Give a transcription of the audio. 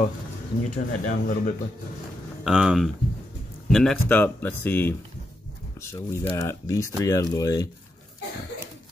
Can you turn that down a little bit, please? The next up, let's see. So we got these three out of the way.